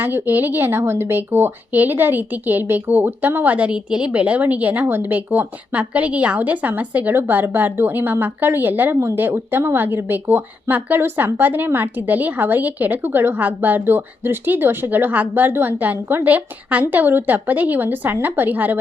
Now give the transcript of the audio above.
ಏಳಿಗೆಯನ್ನು ಹೊಂದಬೇಕು, ಹೇಳಿದ ರೀತಿ ಕೇಳಬೇಕು, ಉತ್ತಮವಾದ ರೀತಿಯಲ್ಲಿ ಬೆಳವಣಿಗೆಯನ್ನು ಹೊಂದಬೇಕು, ಮಕ್ಕಳಿಗೆ ಯಾವುದೇ ಸಮಸ್ಯೆಗಳು ಬರಬಾರ್ದು, ನಿಮ್ಮ ಮಕ್ಕಳು ಎಲ್ಲರ ಮುಂದೆ ಉತ್ತಮವಾಗಿರಬೇಕು, ಮಕ್ಕಳು ಸಂಪಾದನೆ ಮಾಡ್ತಿದ್ದಲ್ಲಿ ಅವರಿಗೆ ಕೆಡಕುಗಳು ಆಗಬಾರ್ದು, ದೃಷ್ಟಿದೋಷಗಳು ಆಗಬಾರ್ದು ಅಂತ ಅಂದ್ಕೊಂಡ್ರೆ ಅಂಥವರು ತಪ್ಪದೇ ಈ ಒಂದು ಸಣ್ಣ ಪರಿಹಾರವನ್ನು.